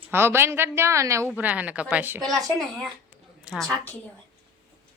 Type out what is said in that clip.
હવે બંધ કરી દો અને ઉભરા હે ને કપાશે. પેલા છે ને હે. હા. ચાખી લેવાય.